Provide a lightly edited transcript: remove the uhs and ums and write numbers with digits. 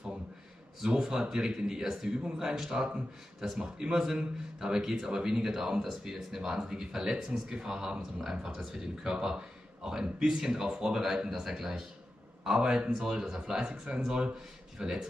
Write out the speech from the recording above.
Vom Sofa direkt in die erste Übung reinstarten. Das macht immer Sinn. Dabei geht es aber weniger darum, dass wir jetzt eine wahnsinnige Verletzungsgefahr haben, sondern einfach, dass wir den Körper auch ein bisschen darauf vorbereiten, dass er gleich arbeiten soll, dass er fleißig sein soll. Die Verletzung